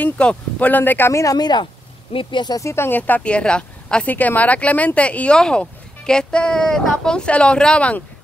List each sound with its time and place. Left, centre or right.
0.0 s speech: centre
1.1 s speech: left
1.4 s speech: left
2.6 s speech: left
3.0 s speech: centre
4.1 s speech: left